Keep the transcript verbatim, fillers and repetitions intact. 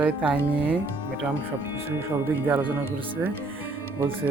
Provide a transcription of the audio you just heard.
তাই নিয়ে ম্যাডাম সব কিছু সব দিক দিয়ে আলোচনা করেছে, বলছে।